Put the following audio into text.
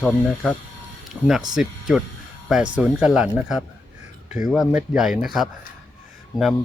ชมนะครับ หนัก 10.80 กะรัตนะครับ ถือว่าเม็ดใหญ่นะครับ นำ